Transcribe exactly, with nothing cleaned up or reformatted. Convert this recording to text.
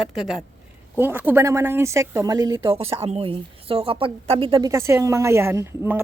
Kagat. Kung ako ba naman ang insekto, malilito ako sa amoy. So kapag tabi-tabi kasi ang mga yan, mga